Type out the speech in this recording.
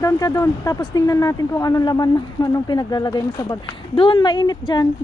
Down ka doon. Tapos tingnan natin kung anong laman ng anong pinaglalagay mo sa bag. Doon, mainit dyan.